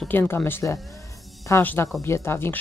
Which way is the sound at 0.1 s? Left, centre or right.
Left.